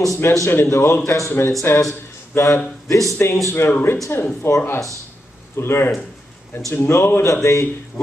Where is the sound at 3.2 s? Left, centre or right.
Left.